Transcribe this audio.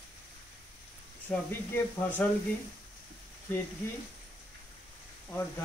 सभी के फसल की, खेत की और।